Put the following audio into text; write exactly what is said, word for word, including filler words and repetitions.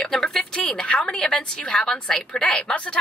Number fifteen, how many events do you have on site per day? Most of the time